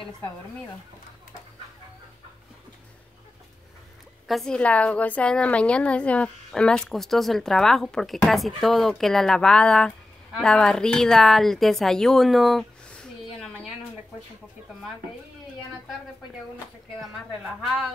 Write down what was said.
Él está dormido. Casi o sea, en la mañana es más costoso el trabajo porque casi todo, que la lavada, la barrida, el desayuno. Sí, en la mañana le cuesta un poquito más. De ahí ya en la tarde pues ya uno se queda más relajado.